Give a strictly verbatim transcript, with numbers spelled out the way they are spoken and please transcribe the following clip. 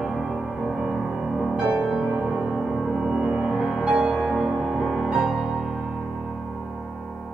(no speech)